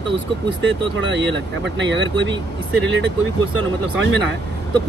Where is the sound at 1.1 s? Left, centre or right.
Right.